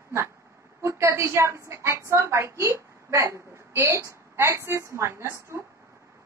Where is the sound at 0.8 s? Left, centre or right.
Right.